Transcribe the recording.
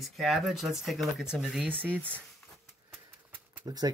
Cabbage. Let's take a look at some of these seeds. Looks like